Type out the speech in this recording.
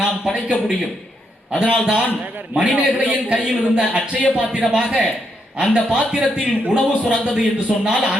நாம் படைக்க முடியும். அதனால்தான் மணிமேகலையின் கையில் இருந்த அட்சய பாத்திரமாக அந்த பாத்திரத்தில் உணவு சுரந்தது என்று சொன்னால்.